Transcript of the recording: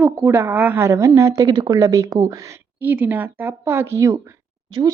ಕೂಡ ಆಹಾರವನ್ನು ತೆಗೆದುಕೊಳ್ಳಬೇಕು. ಈ ದಿನ ತಪ್ಪಾಗಿಯೂ.